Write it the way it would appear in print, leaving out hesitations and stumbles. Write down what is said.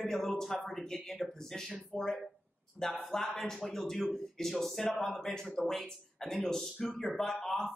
Be a little tougher to get into position for it. That flat bench, what you'll do is you'll sit up on the bench with the weights, and then you'll scoot your butt off.